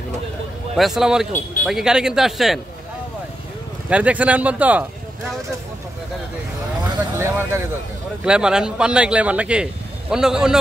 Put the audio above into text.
ভাই আসসালামু আলাইকুম। ভাই কি গাড়ি কিনতে আসছেন? গাড়ি দেখছেন এখন পর্যন্ত? গ্ল্যামার এখন পান নাই? গ্ল্যামার নাকি অন্য অন্য?